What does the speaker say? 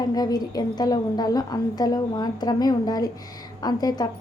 వీరు ఎంతలో ఉండాలో అంతలో మాత్రమే ఉండాలి. అంతే తప్ప.